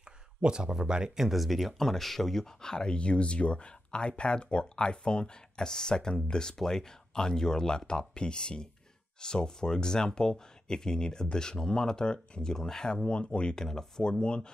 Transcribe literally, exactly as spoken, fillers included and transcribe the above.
What's up everybody? In this video, I'm gonna show you how to use your iPad or iPhone as second display on your laptop P C. So for example, if you need additional monitor and you don't have one or you cannot afford one,